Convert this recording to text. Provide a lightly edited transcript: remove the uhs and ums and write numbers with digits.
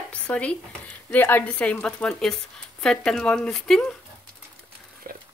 Sorry, they are the same, but one is fat and one is thin. Fat.